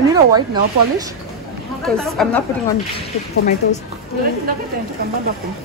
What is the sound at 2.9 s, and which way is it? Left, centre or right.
Speech, left.